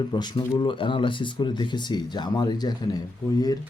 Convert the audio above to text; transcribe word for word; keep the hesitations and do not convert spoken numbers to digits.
প্রশ্নগুলো অ্যানালাইসিস করে দেখেছি যে আমার এই যে এখানে বইয়ের।